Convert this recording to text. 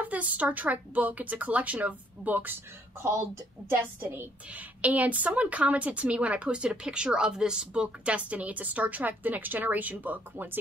This Star Trek book, it's a collection of books called Destiny. And someone commented to me when I posted a picture of this book, Destiny. It's a Star Trek The Next Generation book, once